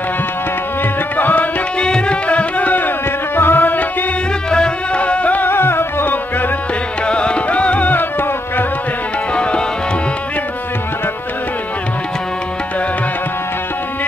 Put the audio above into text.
نربان کیرتن، نربان کیرتن، گاوو کرتے کا، گاوو کرتے کا۔ نم سمرت جت چھوٹے۔